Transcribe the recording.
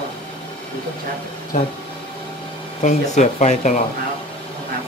คือต้องชาร์จ ใช่ ต้องเสียบไฟตลอด ต้องหา